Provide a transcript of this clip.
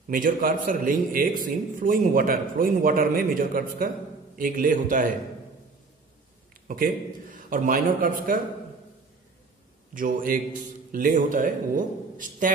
Major carps are laying eggs in flowing water. Flowing water में major carps का egg ले होता है, ओके। और माइनर कार्प्स का जो एग्स ले होता है वो।